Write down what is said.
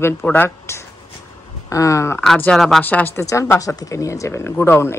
Product. আর যারা বাসায় আসতে চান বাসা থেকে নিয়ে যাবেন, গোডাউন।